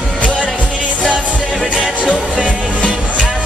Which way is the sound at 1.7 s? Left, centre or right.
Right.